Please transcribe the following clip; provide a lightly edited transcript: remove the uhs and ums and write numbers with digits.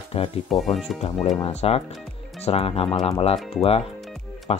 Ada di pohon sudah mulai masak, serangan hama lalat buah.